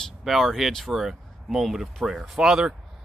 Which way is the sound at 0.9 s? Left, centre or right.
Centre.